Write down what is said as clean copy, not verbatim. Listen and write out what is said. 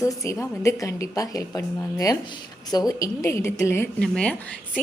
So Siva வந்து கண்டிப்பாக help பண்ணுவாங்க. ஸோ இந்த இடத்துல நம்ம